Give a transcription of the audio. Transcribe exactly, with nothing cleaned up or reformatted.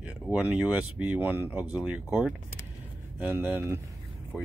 One U S B, one auxiliary cord, and then for